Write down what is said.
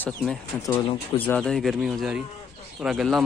सच में तो लोग कुछ ज़्यादा ही गर्मी हो जा रही, पूरा गला।